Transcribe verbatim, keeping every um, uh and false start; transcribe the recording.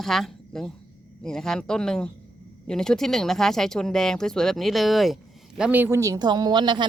นะคะ นี่นะคะ ต้นหนึ่ง อยู่ในชุดที่หนึ่งนะคะชายชนแดงสวยๆแบบนี้เลย แล้วมีคุณหญิงทองม้วนนะคะ